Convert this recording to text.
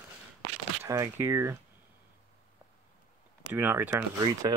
Tag here. Do not return to retail.